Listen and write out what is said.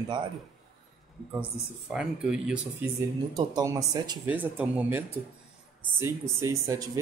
Lendário por causa desse farm, e eu só fiz ele no total umas 7 vezes até o momento. 5, 6, 7 vezes.